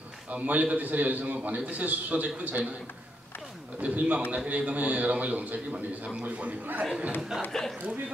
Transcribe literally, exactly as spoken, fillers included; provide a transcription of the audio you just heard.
मैले त त्यसरी अहिलेसम्म भनेको त्यसरी सोचेको पनि छैन। त्यो फिल्ममा भन्दाखेरि एकदमै रमाइलो हुन्छ कि भन्ने हिसाबले मैले भनेको।